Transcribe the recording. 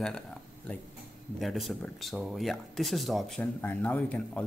Like they're disabled. So yeah, this is the option, and now you can